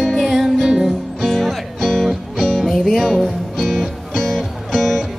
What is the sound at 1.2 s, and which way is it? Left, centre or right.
Music, centre.